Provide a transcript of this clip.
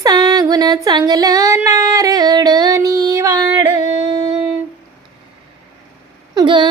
सांगून चांगलं नारळ निवाड.